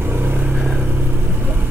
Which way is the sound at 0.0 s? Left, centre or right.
Right.